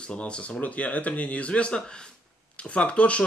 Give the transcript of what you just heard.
Сломался самолет. Это мне неизвестно. Факт тот, что